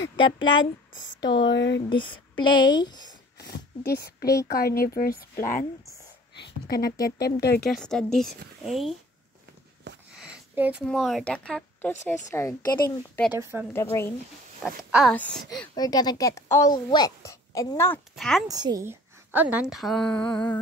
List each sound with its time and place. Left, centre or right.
0.9 s speech: left
1.9 s a woman's voice: centre
3.3 s speech: left
7.6 s a woman's voice: centre
10.1 s a woman's voice: centre
13.4 s speech: centre
13.7 s a woman's voice: centre
14.9 s a woman's voice: centre
15.7 s a woman's voice: centre
18.5 s a woman's voice: centre